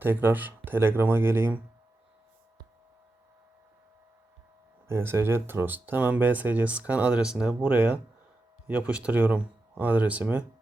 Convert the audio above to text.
Tekrar Telegram'a geleyim. BSC Trust. Hemen BscScan adresine buraya yapıştırıyorum adresimi.